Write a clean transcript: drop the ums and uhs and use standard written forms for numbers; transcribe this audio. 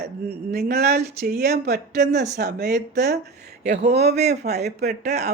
നിങ്ങളാൽ ചെയ്യാൻ പറ്റുന്ന സമയത്ത് യഹോവയെ ഭയപ്പെട്ട്.